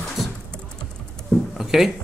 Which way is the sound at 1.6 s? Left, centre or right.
Centre.